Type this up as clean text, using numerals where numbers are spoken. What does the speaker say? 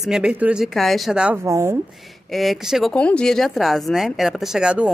Minha abertura de caixa da Avon, que chegou com um dia de atraso, né? Era pra ter chegado